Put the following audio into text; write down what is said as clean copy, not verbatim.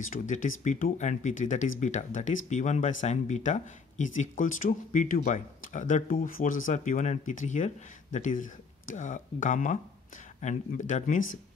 Two, that is P2 and P3, that is beta, that is P1 by sin beta is equals to P2 by other two forces are P1 and P3 here, that is gamma, and that means